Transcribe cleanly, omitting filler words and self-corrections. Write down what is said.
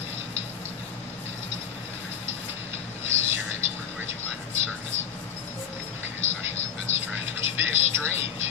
This is your expert. Where'd you find her? The circus? Okay, so she's a bit strange. A bit strange.